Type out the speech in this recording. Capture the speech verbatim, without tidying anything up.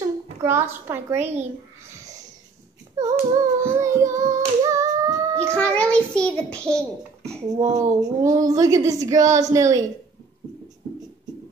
Some grass with my green. Oh, You can't really see the pink. Whoa, whoa, look at this grass, Nelly.